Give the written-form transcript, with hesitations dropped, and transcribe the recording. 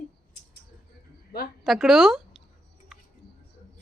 തക്കടു.